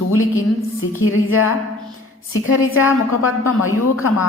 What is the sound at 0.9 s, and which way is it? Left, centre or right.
Speech, left.